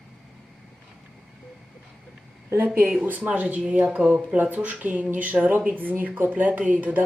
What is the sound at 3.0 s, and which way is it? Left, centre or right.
Speech, right.